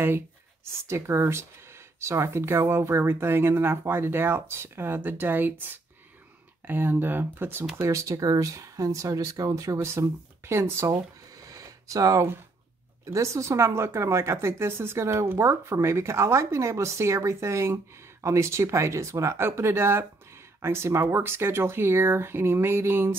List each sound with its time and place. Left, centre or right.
0.7 s speech: right
7.9 s speech: right
10.9 s a sound: right
13.0 s speech: right